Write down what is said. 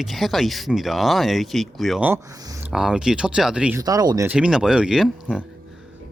이렇게 해가 있습니다. 예, 이렇게 있고요. 아, 이렇게 첫째 아들이 계속 따라오네요. 재밌나 봐요, 여기. 예.